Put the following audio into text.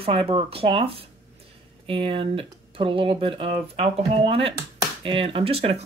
Fiber cloth and put a little bit of alcohol on it, and I'm just going to